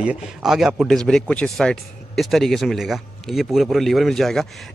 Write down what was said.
आगे आपको disc brake कुछ इस साइड इस तरीके से मिलेगा, ये पूरे पूरे लीवर मिल जाएगा।